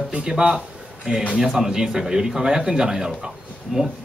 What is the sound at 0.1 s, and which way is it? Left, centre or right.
A man's voice, right.